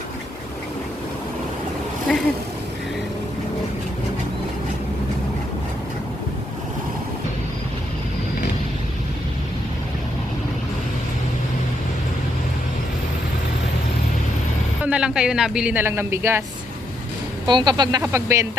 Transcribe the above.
Na lang kayo nabili na lang ng bigas. Kung kapag nakapagbenta.